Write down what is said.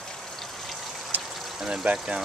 And then back down.